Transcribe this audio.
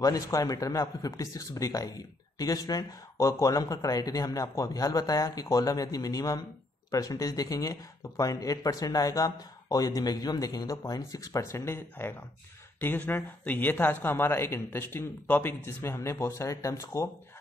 1 square metre में आपकी 56 brick आएगी। ठीक है स्टूडेंट, और कॉलम का क्राइटेरिया हमने आपको अभी हाल बताया कि कॉलम यदि मिनिमम परसेंटेज देखेंगे तो 0.8% आएगा और यदि मैक्सिमम देखेंगे तो 0.6% आएगा। ठीक है स्टूडेंट, तो ये था आज का हमारा एक इंटरेस्टिंग टॉपिक जिसमें हमने बहुत सारे टर्म्स को